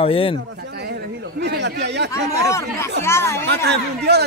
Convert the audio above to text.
Bien. Amor, graciada era.